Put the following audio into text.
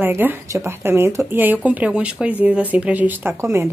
Colega de apartamento. E aí eu comprei algumas coisinhas assim pra gente tá comendo.